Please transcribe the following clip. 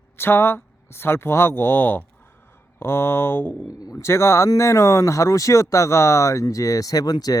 차 살포하고, 제가 안내는 하루 쉬었다가 이제 세 번째.